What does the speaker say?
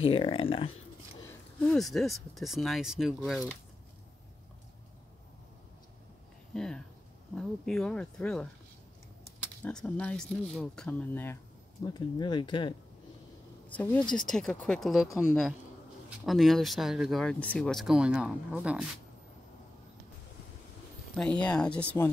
Here, and who is this with this nice new growth? Yeah, I hope you are a Thrilla. That's a nice new growth coming there. Looking really good. So we'll just take a quick look on the other side of the garden, see what's going on. Hold on. But yeah, I just want